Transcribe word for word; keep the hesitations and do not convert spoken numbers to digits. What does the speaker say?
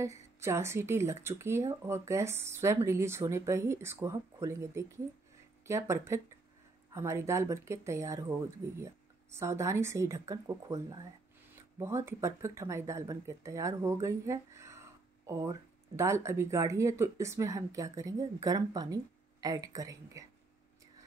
चार सीटी लग चुकी है और गैस स्वयं रिलीज होने पर ही इसको हम खोलेंगे। देखिए क्या परफेक्ट हमारी दाल बनके तैयार हो गई है। सावधानी से ही ढक्कन को खोलना है। बहुत ही परफेक्ट हमारी दाल बनके तैयार हो गई है। और दाल अभी गाढ़ी है तो इसमें हम क्या करेंगे, गर्म पानी ऐड करेंगे।